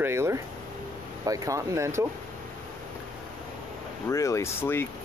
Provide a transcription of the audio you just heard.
Trailer by Continental. Really sleek.